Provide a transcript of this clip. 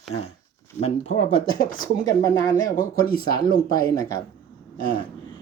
มันเพราะว่าผสมกันมานานแล้วเพราะคนอีสานลงไปนะครับ